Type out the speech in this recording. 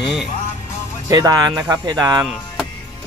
นี่ เพดานนะครับ เพดาน